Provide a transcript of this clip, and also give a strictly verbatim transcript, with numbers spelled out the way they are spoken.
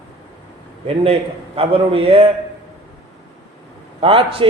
என்னை கபருடைய காட்சி.